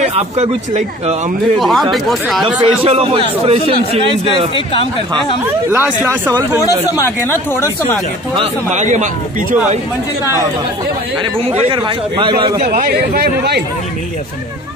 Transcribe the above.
आपका कुछ लाइक हमने देखा the facial of expression change. एक काम करते हैं हम। लास्ट लास्ट सवाल। थोड़ा सा मागे ना, थोड़ा सा मागे, थोड़ा सा मागे, पीछे भाई। म्हणजे काय? अरे बूम ऊपर कर भाई। भाई भाई भाई भाई मोबाइल।